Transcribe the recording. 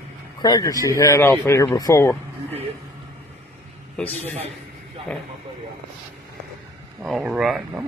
Crackers he had off here before. All right. I'm